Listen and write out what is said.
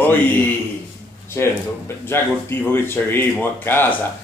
Poi, certo, già col tifo che c'avevamo a casa.